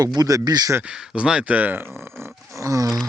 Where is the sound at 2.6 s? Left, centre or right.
Right.